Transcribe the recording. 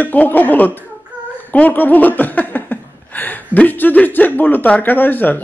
Korku bulut. Korku bulut. Düşecek bulut arkadaşlar.